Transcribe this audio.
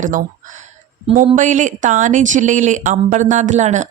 മുംബൈയിലെ താനെ ജില്ലയിലെ അംബർനാഥിലാണ്